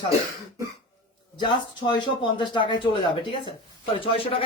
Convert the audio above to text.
সাথে। জাস্ট 650 টাকায় চলে যাবে, ঠিক আছে? সরি, 600 টাকা।